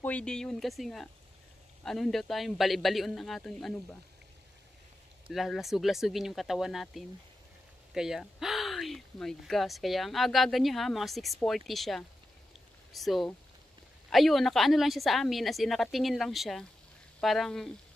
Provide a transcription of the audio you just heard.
Pwede yun kasi nga, ano daw tayo, bali-balion na nga itong ano ba. Lasug-lasugin yung katawan natin. Kaya, ay, my gosh. Kaya ang aga-aga niya ha, mga 6:40 siya. So, ayun, nakaano lang siya sa amin, as in nakatingin lang siya. Parang,